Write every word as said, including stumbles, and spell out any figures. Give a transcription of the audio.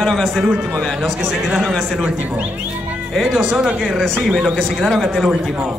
Hasta el último, vean, los que se quedaron hasta el último. Ellos son los que reciben, los que se quedaron hasta el último.